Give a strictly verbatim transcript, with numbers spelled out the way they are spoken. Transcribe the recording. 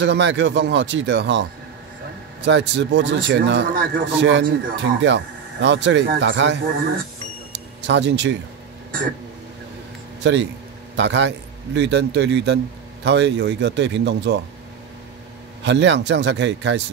这个麦克风哈，记得哈，在直播之前呢，先停掉，然后这里打开，插进去，这里打开，绿灯对绿灯，它会有一个对频动作，很亮，这样才可以开始。